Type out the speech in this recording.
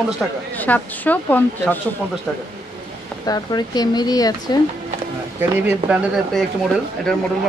টাকা। 750। 750 টাকা। তারপরে কেমেরি আছে। কেমিরি ব্র্যান্ডের একটা মডেল, এটার মডেল।